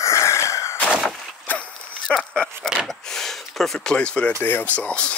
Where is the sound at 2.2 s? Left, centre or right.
Centre.